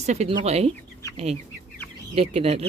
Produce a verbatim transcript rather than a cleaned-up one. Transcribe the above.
لسه في دماغه اهي اهي ده كده.